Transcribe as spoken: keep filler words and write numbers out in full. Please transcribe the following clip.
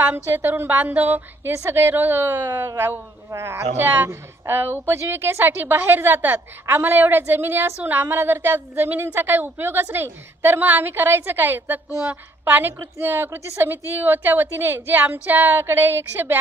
आमचे तरुण बांधव हे सगळे रो आमच्या उपजीविकेसाठी बाहेर जातात. आम्हाला एवढ्या जमिनी असून आम्हाला जर त्या जमिनींचा काही उपयोगच नाही तर मग आम्ही करायचं काय? तर पाणी कृती कृती समितीच्या वतीने जे आमच्याकडे एकशे ब्या.